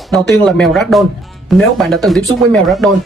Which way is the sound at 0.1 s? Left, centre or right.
Centre.